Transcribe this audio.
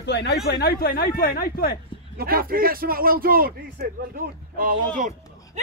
Play, now you play, now you play, now you play, now you play. Look after it, get some out, well done. Decent, well done. Oh, well done.